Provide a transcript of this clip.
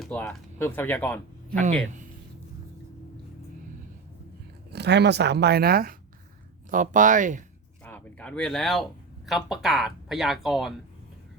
ตัวเพิ่มทรัพยากรชาร์จ gauge ให้มาสามใบนะ ต่อไป เป็นการ์ดเวทแล้วคำประกาศพยากรณ์